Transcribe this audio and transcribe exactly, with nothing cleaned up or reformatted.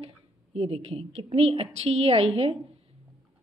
ये देखें कितनी अच्छी ये आई है।